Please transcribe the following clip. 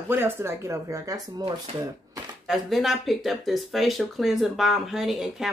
What else did I get over here? I got some more stuff. And then I picked up this facial cleansing balm, honey and